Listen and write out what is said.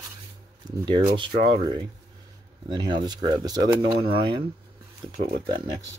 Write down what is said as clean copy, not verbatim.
Darryl Strawberry. And then here I'll just grab this other Nolan Ryan to put with that next